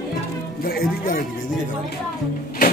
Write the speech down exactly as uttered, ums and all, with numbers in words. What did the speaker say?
এদিকে দাঁড়াই, এদিকে দাঁড়াই।